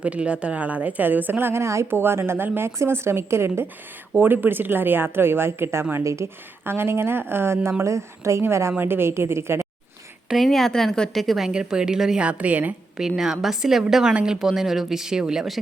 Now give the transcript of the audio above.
താല്പര്യമില്ലാത്ത ഒരാളാണ്. ചില ദിവസങ്ങൾ അങ്ങനെ ആയി പോകാറുണ്ട്. എന്നാൽ മാക്സിമം ശ്രമിക്കലുണ്ട് ഓടിപ്പിടിച്ചിട്ടുള്ള ഒരു യാത്ര ഒഴിവാക്കി കിട്ടാൻ വേണ്ടിയിട്ട്. അങ്ങനെ ഇങ്ങനെ നമ്മൾ ട്രെയിൻ വരാൻ വേണ്ടി വെയിറ്റ് ചെയ്തിരിക്കുകയാണ്. ട്രെയിൻ യാത്ര എനിക്ക് ഒറ്റയ്ക്ക് ഭയങ്കര പേടിയുള്ളൊരു യാത്രയാണ്. പിന്നെ ബസ്സിൽ എവിടെ വേണമെങ്കിലും പോകുന്നതിനൊരു വിഷയവുമില്ല. പക്ഷേ.